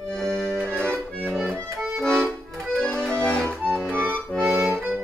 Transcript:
(no speech)